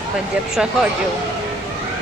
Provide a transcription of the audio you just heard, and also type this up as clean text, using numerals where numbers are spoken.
Będzie przechodził.